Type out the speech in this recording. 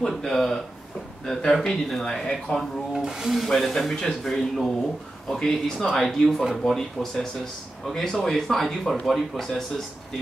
Put the therapy in a like aircon room where the temperature is very low, okay, it's not ideal for the body processes. Okay, so it's not ideal for the body processes. They